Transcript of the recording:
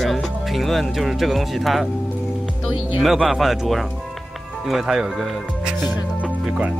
人评论就是这个东西它都一样，没有办法放在桌上，因为它有一个是的。管。